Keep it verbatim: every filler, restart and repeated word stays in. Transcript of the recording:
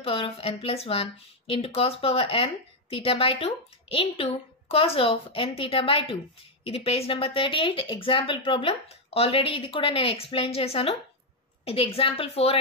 Power of n plus one into cos power n theta by two into cos of n theta by two. ఇది page number thirty eight example problem. Already ఇది కూడా నేను explain చేశాను. ఇది example four.